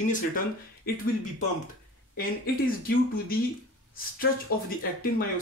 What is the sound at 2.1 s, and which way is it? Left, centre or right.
Speech, left.